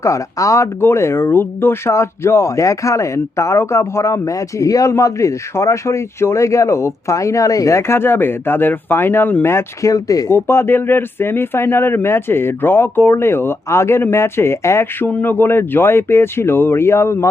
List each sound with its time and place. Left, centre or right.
0.0 s speech: left
0.8 s speech: left
9.8 s speech: left
10.3 s speech: left
15.2 s speech: left